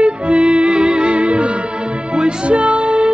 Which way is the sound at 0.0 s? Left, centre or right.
Right.